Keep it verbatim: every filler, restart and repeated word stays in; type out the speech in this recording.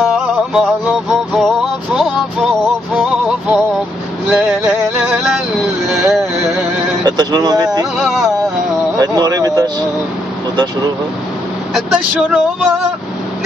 Ma lo fo fo fo fo fo fo le le le le le. E tash më momenti. E të moremi tash. O dashurova. E dashurova.